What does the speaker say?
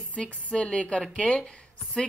6 से लेकर के 6।